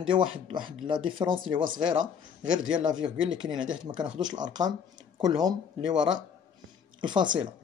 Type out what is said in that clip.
عندي واحد la différence اللي هو صغيرة غير ديال la virgule اللي كاينين عندي، حيت ما كناخذوش الأرقام كلهم اللي وراء الفاصلة.